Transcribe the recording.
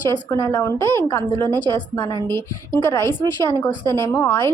చేసుకునేలా ఉంటే ఇంకా అందులోనే చేస్తున్నానండి. ఇంకా రైస్ విషయానికి వస్తేనేమో ఆయిల్.